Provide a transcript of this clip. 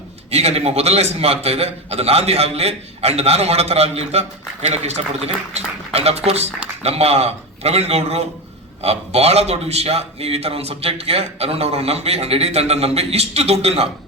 ಈಗ ನಿಮ್ಮ ಮೊದಲನೇ ಸಿನಿಮಾ ಆಗ್ತಾ ಇದೆ, ಅದು ನಾಂದಿ ಆಗ್ಲಿ ಅಂಡ್ ನಾನು ಮಾಡೋ ಥರ ಆಗ್ಲಿ ಅಂತ ಹೇಳಕ್ ಇಷ್ಟಪಡ್ತೀನಿ. And of course ನಮ್ಮ ಪ್ರವೀಣ್ ಗೌಡ್ರು, ಬಹಳ ದೊಡ್ಡ ವಿಷಯ. ನೀವು ಈ ತರ ಒಂದು ಸಬ್ಜೆಕ್ಟ್ಗೆ ಅರುಣ್ ಅವರನ್ನ ನಂಬಿ ಅಂಡ್ ಇಡೀ ತಂಡ ನಂಬಿ ಇಷ್ಟು ದುಡ್ಡನ್ನ.